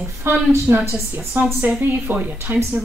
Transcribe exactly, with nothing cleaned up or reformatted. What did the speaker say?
font, not just your sans serif or your Times New.